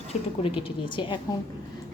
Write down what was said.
ছোটো করে কেটে নিয়েছি। এখন।